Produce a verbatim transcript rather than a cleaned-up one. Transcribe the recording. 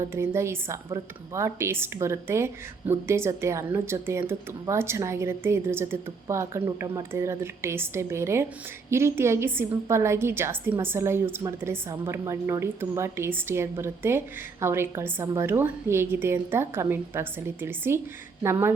ಅದರಿಂದ ಈ ಸಾಂಬಾರು ತುಂಬ ಟೇಸ್ಟ್ ಬರುತ್ತೆ. ಮುದ್ದೆ ಜೊತೆ, ಅನ್ನದ ಜೊತೆ ಅಂತೂ ತುಂಬ ಚೆನ್ನಾಗಿರುತ್ತೆ. ಇದ್ರ ಜೊತೆ ತುಪ್ಪ ಹಾಕೊಂಡು ಊಟ ಮಾಡ್ತಾಯಿದ್ರೆ ಅದ್ರ ಟೇಸ್ಟೇ ಬೇರೆ. ಈ ರೀತಿಯಾಗಿ ಸಿಂಪಲ್ಲಾಗಿ ಜಾಸ್ತಿ ಮಸಾಲ ಯೂಸ್ ಮಾಡ್ತಾರೆ ಸಾಂಬಾರು ಮಾಡಿ ನೋಡಿ, ತುಂಬ ಟೇಸ್ಟಿಯಾಗಿ ಬರುತ್ತೆ. ಅವರೆಕಾಳು ಸಾಂಬಾರು ಹೇಗಿದೆ ಅಂತ ಕಮೆಂಟ್ ಬಾಕ್ಸಲ್ಲಿ ತಿಳಿಸಿ. ನಮ್ಮ.